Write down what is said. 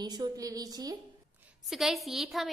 Screenshot ले लीजिए। So guys ये था।